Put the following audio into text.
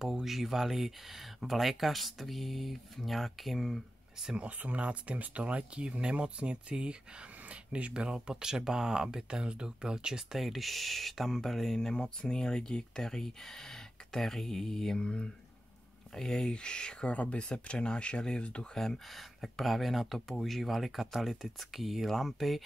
Používali v lékařství v nějakém, myslím, 18. století v nemocnicích, když bylo potřeba, aby ten vzduch byl čistý, když tam byli nemocní lidi, který jejich choroby se přenášely vzduchem, tak právě na to používali katalytické lampy.